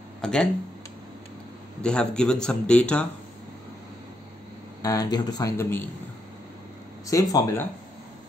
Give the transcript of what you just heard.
Again, they have given some data and we have to find the mean. Same formula.